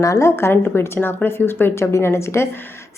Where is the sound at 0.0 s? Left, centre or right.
Left.